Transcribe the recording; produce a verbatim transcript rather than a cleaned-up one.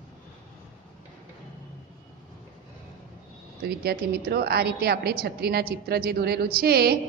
તો વિદ્યાર્થી મિત્રો, આ રીતે આપણે છત્રીના ચિત્ર જે દોરેલું છે.